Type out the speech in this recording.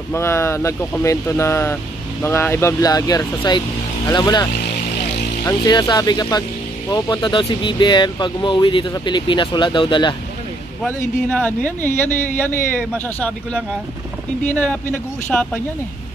Mga nagkokomento na mga ibang vlogger sa site. Alam mo na, ang sinasabi kapag pupunta daw si BBM, pag umuwi dito sa Pilipinas, wala daw dala. Wala, hindi na ano yan eh. Yan eh, masasabi ko lang ha. Hindi na pinag-uusapan yan eh.